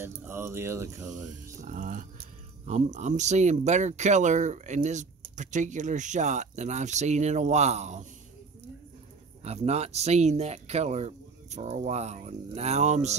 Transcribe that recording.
All the other colors. I'm seeing better color in this particular shot than I've seen in a while. I've not seen that color for a while, and now I'm